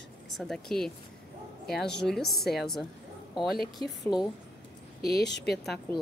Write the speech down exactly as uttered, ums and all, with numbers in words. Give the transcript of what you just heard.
Essa daqui é a Júlio César. Olha que flor espetacular.